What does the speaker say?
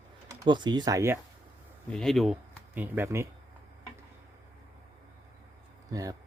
พวกสีใสอ่ะ เดี๋ยวให้ดูนี่แบบนี้ นะครับ